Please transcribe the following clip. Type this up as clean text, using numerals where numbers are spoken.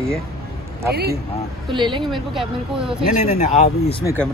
ये आपकी? हाँ। तो ले लेंगे, मेरे को क्या, मेरे को नहीं, नहीं, नहीं, नहीं, आप इसमें कैमरा।